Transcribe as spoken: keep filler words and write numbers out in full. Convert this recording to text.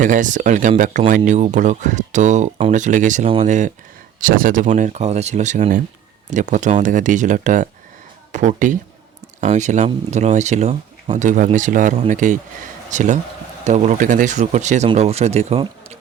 Guys, welcome back to my new blog. তো আমরা চলে গেছিলাম, আমাদের চাচাতো বোনের খাওয়া দাওয়া ছিল সেখানে। যে প্রথমে আমাদেরকে দিয়েছিল একটা ফোরটি, আমি ছিলাম, দুলাভাই ছিল, আমার দুই ভাগ্নে ছিল, আর অনেকেই ছিল। তো ব্লগটা এখান থেকে শুরু করছি, তোমরা অবশ্যই দেখো।